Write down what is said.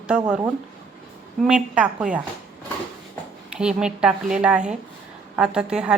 वरून मीठ टाकूया. हे मीठ टाकलेलं आहे. आता ते.